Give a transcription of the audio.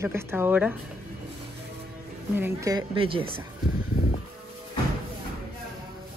Lo que está ahora. Miren qué belleza.